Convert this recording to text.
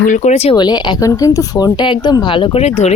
ভুল করেছে বলে এখন কিন্তু ফোনটা একদম ভালো করে ধরে।